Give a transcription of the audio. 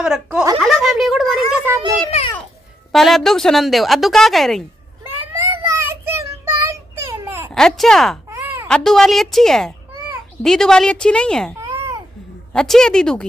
रखो। Hello family, good morning, कैसे आप लोग? पहले अद्दू को सुनन दो। अद्दू क्या कह रही? अच्छा, अद्दू वाली अच्छी है, दीदू वाली अच्छी नहीं है? अच्छी है दीदू की।